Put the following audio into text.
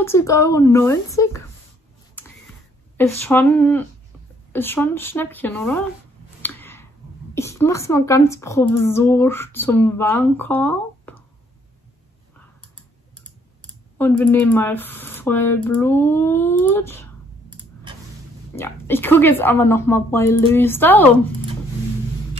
40,90 Euro. Ist schon ein Schnäppchen, oder? Ich mach's mal ganz provisorisch zum Warenkorb. Und wir nehmen mal Vollblut. Ja, ich gucke jetzt aber nochmal bei Louis.